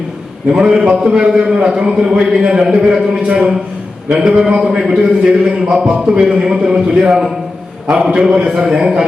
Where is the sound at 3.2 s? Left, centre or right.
Right.